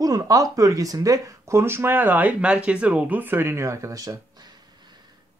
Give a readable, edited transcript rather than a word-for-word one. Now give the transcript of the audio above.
Bunun alt bölgesinde konuşmaya dair merkezler olduğu söyleniyor arkadaşlar.